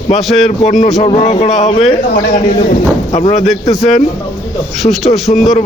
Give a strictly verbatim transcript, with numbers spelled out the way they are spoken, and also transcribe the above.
মাসের পণ্য সরবরাহ করা হবে। আপনারা দেখতেছেন সুষ্ঠু সুন্দর।